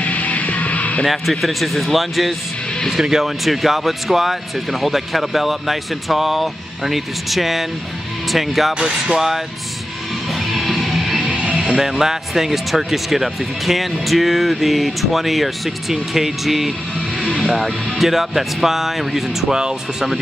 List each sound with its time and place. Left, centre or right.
0.0 s music: left
1.0 s speech: centre
8.7 s speech: centre
10.4 s music: centre
11.1 s music: centre
11.6 s speech: centre
19.5 s speech: centre